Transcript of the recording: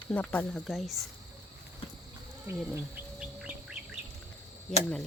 Na pala, guys. Ayan oh. Yan, mali.